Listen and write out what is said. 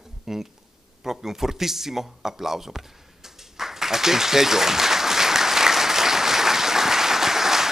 Proprio un fortissimo applauso a te e ai giovani.